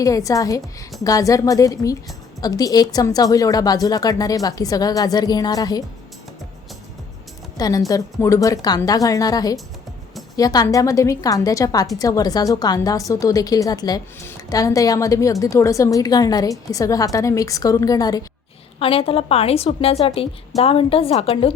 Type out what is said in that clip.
घ्यायचा आहे. गाजरमध्ये मी अगदी एक चमचा होईल एवढा बाजूला काढणार आहे, बाकी सगळा गाजर घेणार आहे. त्यानंतर मुठभर कांदा घालणार आहे. या कांद्यामध्ये मी कांद्याच्या पातीचा वरचा जो कांदा असतो तो देखील घातला आहे. त्यानंतर यामध्ये मी अगदी थोडंसं मीठ घालणार आहे. हे सगळं हाताने मिक्स करून घेणार आहे आणि आता पाणी सुटण्यासाठी 10 मिनटं झाकण देऊन.